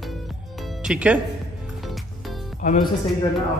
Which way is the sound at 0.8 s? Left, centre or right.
Centre.